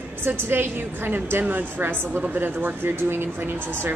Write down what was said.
So today you kind of demoed for us a little bit of the work you're doing in financial services.